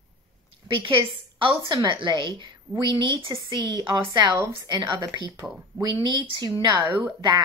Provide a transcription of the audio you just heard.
Because ultimately, we need to see ourselves in other people. We need to know that.